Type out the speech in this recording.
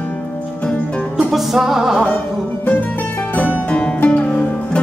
Do passado.